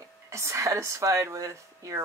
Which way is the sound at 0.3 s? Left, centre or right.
Right.